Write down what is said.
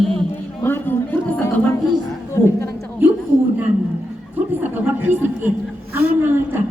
มาถึงพุทธศตวรรษที่ 6 ยุคฟูนัน พุทธศตวรรษที่ 11 อาณาจักร